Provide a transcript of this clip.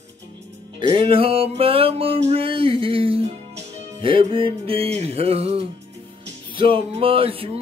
In her memory, heaven need her so much.